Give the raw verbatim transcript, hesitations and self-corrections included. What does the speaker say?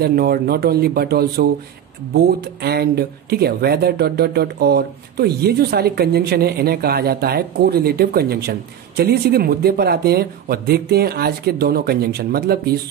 Nor, not only but also, both and, ठीक है, weather dot dot dot और। तो ये जो सारे कंजंक्शन है इन्हें कहा जाता है कोरिलेटिव कंजंक्शन। चलिए सीधे मुद्दे पर आते हैं और देखते हैं आज के दोनों कंजंक्शन, मतलब कि।